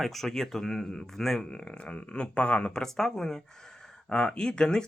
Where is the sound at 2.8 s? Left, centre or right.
Centre.